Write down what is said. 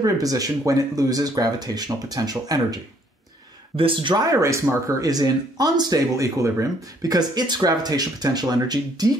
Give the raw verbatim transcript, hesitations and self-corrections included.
Position when it loses gravitational potential energy. This dry erase marker is in unstable equilibrium because its gravitational potential energy decreases.